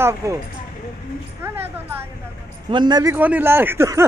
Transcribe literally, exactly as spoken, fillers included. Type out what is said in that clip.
आपको? हमें तो लागता। मन्ने भी कौन ही लाग।